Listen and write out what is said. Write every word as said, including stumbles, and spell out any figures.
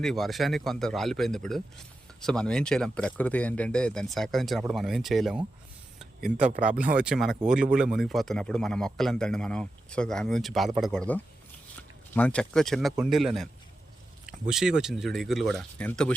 ఈ వర్షానికి కొంత రాలిపోయింది ఇప్పుడు. సో మనం ఏం చేయలేం, ప్రకృతి ఏంటంటే దాన్ని సహకరించినప్పుడు మనం ఏం చేయలేము. ఇంత ప్రాబ్లం వచ్చి మనకు ఊర్లు ఊర్లే మునిగిపోతున్నప్పుడు మన మొక్కలు ఎంత అండి మనం. సో దాని గురించి బాధపడకూడదు. మనం చక్కగా చిన్న కుండీలోనే బుషీకి వచ్చింది చూడు, ఇగుర్లు కూడా ఎంత బుషి.